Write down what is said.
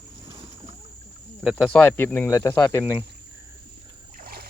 เหลือแต่ซอยปีบหนึ่งเหลือแต่ซอยปีบหนึ่ง